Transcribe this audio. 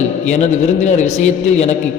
எனது விருந்தினர் விஷயத்தில் எனக்கு.